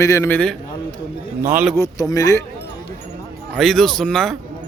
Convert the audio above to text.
98 49 50.